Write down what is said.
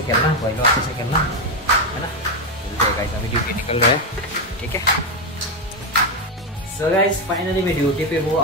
खेलना भाई लोग, अच्छे से खेलना है ना। मिलते हैं गाइस, अभी ड्यूटी निकल रहे हैं, ठीक है। So guys finally मैं ड्यूटी पे हूँ।